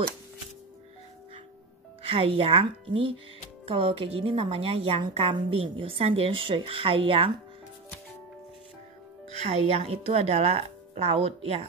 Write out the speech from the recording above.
Haiyang, ini kalau kayak gini namanya yang kambing, 有三点水，海洋。海洋 itu adalah laut ya.